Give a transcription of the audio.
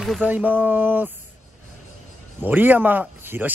ございます。森山博。